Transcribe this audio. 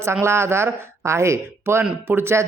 चांगला आधार आहे. पण पुढच्या.